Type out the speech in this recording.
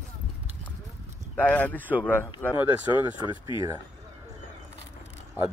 Dai, dai, lì sopra. Adesso respira.